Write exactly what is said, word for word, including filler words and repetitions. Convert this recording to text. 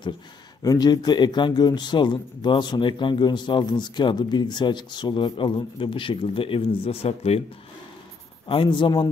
Öncelikle ekran görüntüsü alın. Daha sonra ekran görüntüsü aldığınız kağıdı bilgisayar çıktısı olarak alın ve bu şekilde evinizde saklayın. Aynı zamanda